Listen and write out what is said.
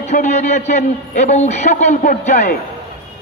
ছড়িয়ে দিয়েছেন এবং সকল পর্যায়ে।